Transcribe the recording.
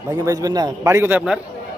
ভেঙে বেচবেন না। বাড়ি কোথায় আপনার?